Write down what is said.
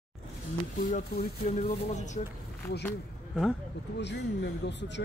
Никој, ја ту никој не видов да долази човек. Тува живим. А? Ја тува живим, не видов се човек.